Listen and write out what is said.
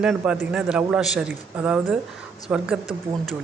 என்னென்னு பார்த்தீங்கன்னா, இது ரவுலா ஷரீஃப், அதாவது ஸ்வர்க்கத்து பூஞ்சோலை.